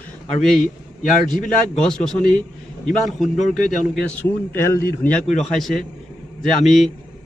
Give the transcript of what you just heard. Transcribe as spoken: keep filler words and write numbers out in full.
আৰু এই ইয়াৰ যিবিলাক গছ গছনি ইমান সুন্দৰকৈ তেওঁলোকে চূণ তেল দি ধুনীয়াকৈ ৰখাইছে যে আমি।